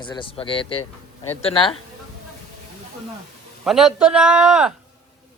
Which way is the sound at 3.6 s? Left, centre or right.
Centre.